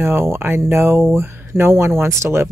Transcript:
I know no one wants to live